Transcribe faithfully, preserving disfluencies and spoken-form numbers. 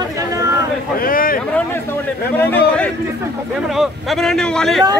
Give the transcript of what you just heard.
Memorandum ఇస్తామండి, memorandum ఇవ్వాలి, memorandum ఇవ్వాలి.